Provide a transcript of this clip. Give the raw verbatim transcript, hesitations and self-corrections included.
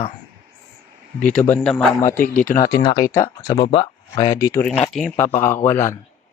Dito banda mga kamatik, dito natin nakita sa baba. Kaya dito rin natin papakawalan.